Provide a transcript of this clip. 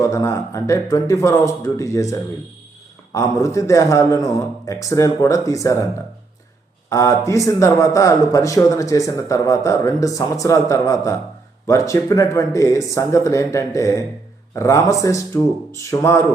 పరిశోధన అంటే 24 hours duty చేశారు వీళ్ళు. ఆ మృతదేహాలను ఎక్స్రేలు కూడా తీశారంట. ఆ తీసిన తర్వాత వాళ్ళు పరిశోధన చేసిన తర్వాత 2 సంవత్సరాల తర్వాత వారు చెప్పినటువంటి సంగతులు ఏంటంటే, రామసెస్ II సుమారు